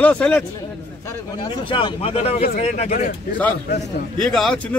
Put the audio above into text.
Silence. ನಿಮಿಷ ಮಾತಾಡುವಾಗ silent ಆಗಿದೆ. ಸರ್, ಈಗ ಚಿನ್ನ.